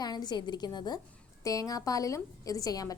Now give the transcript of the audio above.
ഇത് ചെയ്തിരിക്കുന്നത്. തേങ്ങാപ്പാലിലും ഇത് ചെയ്യാൻ പറ്റും.